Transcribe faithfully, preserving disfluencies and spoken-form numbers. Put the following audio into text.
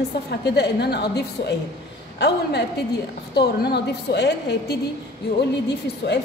الصفحة كده ان أنا أضيف سؤال. أول ما ابتدي اختار ان أنا أضيف سؤال هيبتدي يقول لي ضيفي السؤال.